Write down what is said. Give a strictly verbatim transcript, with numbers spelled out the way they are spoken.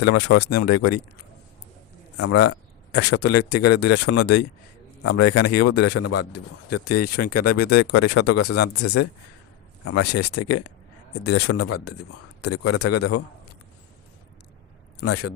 তাহলে আমরা সহজ নিয়মটাই করি। আমরা একশত লিখতে গেলে দুইটা শূন্য দেই, আমরা এখানে কী করবো, দুইটা শূন্য বাদ দিব। যেহেতু এই সংখ্যাটার ভিতরে করে শতক আছে জানতে চেয়েছে, আমরা শেষ থেকে এই দুইটা শূন্য বাদ দিয়ে দিব। তাহলে করে থাকে দেখো নয়শো।